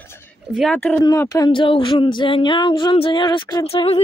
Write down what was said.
Wiatr napędza urządzenia, urządzenia rozkręcają.